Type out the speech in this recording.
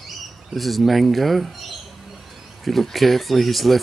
This is Mango. If you look carefully, his left